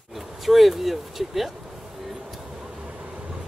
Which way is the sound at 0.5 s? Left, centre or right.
Centre.